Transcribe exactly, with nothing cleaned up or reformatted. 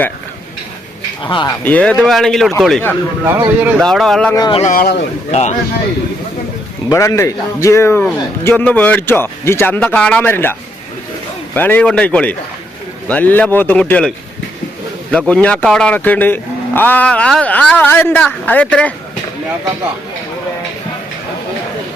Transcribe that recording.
ഏത് വേണമെങ്കിലും എടുത്തോളി. ഇതാ അവിടെ വെള്ളം അങ്ങ് ആ ഇവിടെ ഉണ്ട്. ഇജ്ജ് ഇജ്ജ് ഒന്ന് മേടിച്ചോ. ഇജ്ജ് ചന്ത കാണാൻ വരണ്ട, വേണമെങ്കിൽ കൊണ്ടുപോയിക്കോളി. നല്ല പോത്തും കുട്ടികള്. ഇതാ കുഞ്ഞാക്ക അവിടെ നടക്കുന്നുണ്ട്. ആ ആ ആ എന്താ അത് എത്ര?